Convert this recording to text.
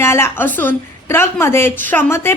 मिळाला असून ट्रकमध्ये क्षमते.